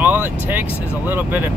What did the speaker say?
All it takes is a little bit of